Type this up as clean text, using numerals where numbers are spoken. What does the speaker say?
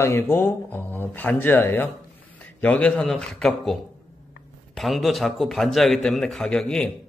방이고 반지하예요. 역에서는 가깝고 방도 작고 반지하기 때문에 가격이